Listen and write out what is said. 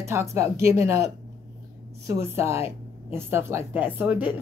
Talks about giving up, suicide, and stuff like that. So it didn't.